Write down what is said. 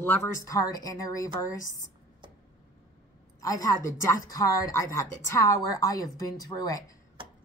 Lover's card in the reverse. I've had the Death card. I've had the Tower. I have been through it.